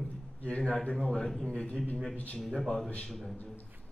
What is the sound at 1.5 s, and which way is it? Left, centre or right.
Speech, left.